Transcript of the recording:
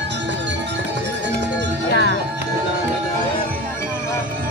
Ya.